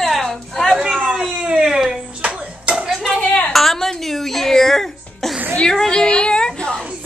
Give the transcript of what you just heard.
Happy New Year! Where's my hand? I'm a new year. You're a new year?